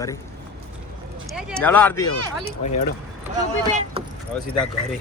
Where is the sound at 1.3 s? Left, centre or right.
Centre.